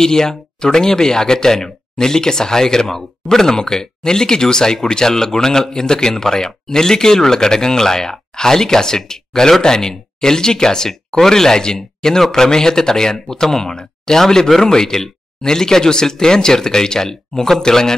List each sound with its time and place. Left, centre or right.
0.0 s a man's voice: centre